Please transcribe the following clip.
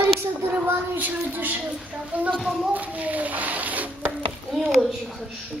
Александр Иванович разрешил. Он нам помог, но не очень хорошо.